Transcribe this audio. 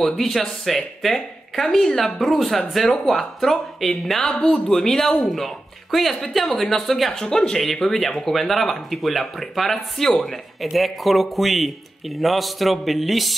17, Camilla Brusa 04 e Nabu 2001. Quindi aspettiamo che il nostro ghiaccio congeli e poi vediamo come andare avanti con la preparazione. Ed eccolo qui, il nostro bellissimo.